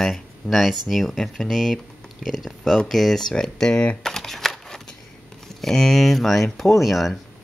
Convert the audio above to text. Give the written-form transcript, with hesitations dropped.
My nice new Infernape. Get the focus right there. And my Empoleon.